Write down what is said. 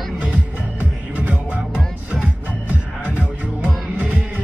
You know I want ya. I know you want me.